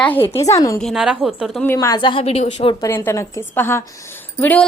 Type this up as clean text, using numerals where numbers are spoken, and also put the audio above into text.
आहे ती जाणून घेणार आहोत. तर तुम्ही माझा हा व्हिडिओ शेवटपर्यंत नक्कीच पहा. व्हिडिओ.